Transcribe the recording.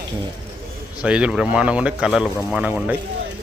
సైజులు బ్రహ్మాండంగా ఉన్నాయి, కలర్లు బ్రహ్మాండంగా ఉన్నాయి.